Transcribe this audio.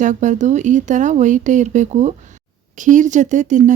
ಆಗಬಾರ್ದು, ಈ ಥರ ವೈಟೇ ಇರಬೇಕು. ಖೀರ್ ಜೊತೆ ತಿನ್ನೋಕ್ಕೆ.